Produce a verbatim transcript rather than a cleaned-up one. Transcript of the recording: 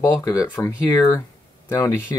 Bulk of it from here down to here.